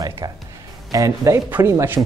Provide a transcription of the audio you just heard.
Maker. And they pretty much